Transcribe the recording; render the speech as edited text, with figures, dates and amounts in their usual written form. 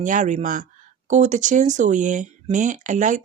ညတွေမှာ ကိုယ်သီချင်းဆိုရင်း မင်းအလိုက်။